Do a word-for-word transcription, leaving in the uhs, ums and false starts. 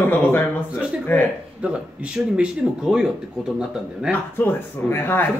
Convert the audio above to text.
ございます。そしてこう、えだから一緒に飯でも食おうよってことになったんだよね。あ、そうですね。はい。それ。